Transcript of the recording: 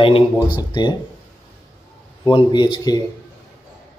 Dining बोल सकते हैं। 1 BHK।